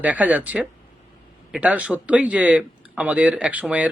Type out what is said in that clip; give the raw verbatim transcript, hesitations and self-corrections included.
দেখা যাচ্ছে। এটা সত্যই যে আমাদের এক সময়ের।